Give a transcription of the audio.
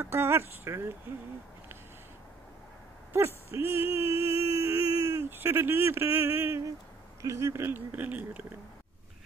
Cárcel. Por fin seré libre. Libre, libre, libre.